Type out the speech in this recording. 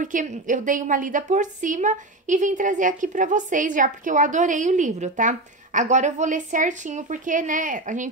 Porque eu dei uma lida por cima e vim trazer aqui pra vocês já, porque eu adorei o livro, tá? Agora eu vou ler certinho, porque, né, a gente